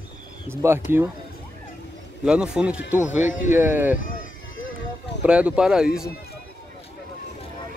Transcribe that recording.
Os barquinhos. Lá no fundo que tu vê que é Praia do Paraíso.